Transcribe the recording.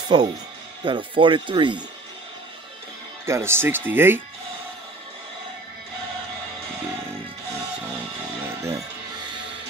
4. Got a 43. Got a 68. Right there.